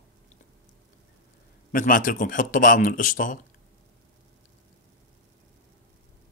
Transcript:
مثل ما قلت لكم بحط طبقة من القشطة.